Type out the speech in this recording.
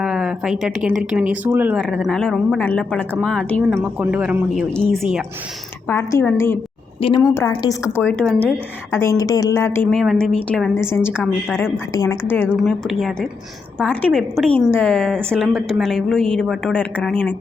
5:30க்கு எந்திரிக்க வேண்டிய சூழல் வர்றதுனால ரொம்ப நல்ல பழக்கமாக அதையும் நம்ம கொண்டு வர முடியும் ஈஸியாக. பார்த்தி வந்து தினமும் ப்ராக்டிஸ்க்கு போயிட்டு வந்து அதை என்கிட்ட எல்லாத்தையுமே வந்து வீட்டில் வந்து செஞ்சு காமிப்பார். பட் எனக்கு இது எதுவுமே புரியாது. பார்த்திவ் எப்படி இந்த சிலம்பத்து மேலே இவ்வளோ ஈடுபாட்டோடு இருக்கிறான்னு எனக்கு.